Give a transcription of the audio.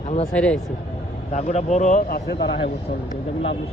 আমরা সাইডে আইছি। জাগোটা বড় আছে তারা হ্যাঁ বসতে। যেমন।